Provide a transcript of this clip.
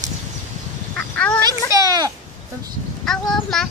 Fix it. I want my.